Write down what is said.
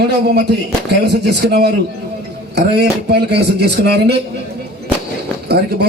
మూడవ బహుమతి కైవసం చేసుకున్న వారు 60,000 రూపాయలు కైవసం చేసుకున్నారండి. వారికి.